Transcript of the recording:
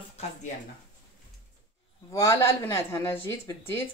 الفقاس ديالنا. Voilà البنات، أنا جيت بديت.